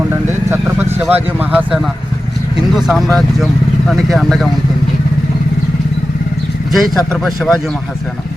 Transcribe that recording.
ఉండండి. ఛత్రపతి శివాజీ మహాసేన హిందూ సామ్రాజ్యానికి అండగా ఉంటుంది. జై ఛత్రపతి శివాజీ మహాసేన.